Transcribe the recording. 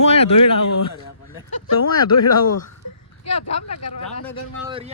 હું અહીંયા ધોઈડાવો તો હું અહીંયા ધોઈડાવો. ક્યાં જામનગર? જામનગરમાં હવે.